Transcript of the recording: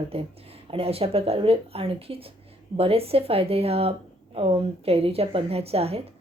आणि अशा प्रकारे आणखीच बरेचसे फायदे ह्या कैरीच्या पन्ह्याचे आहेत.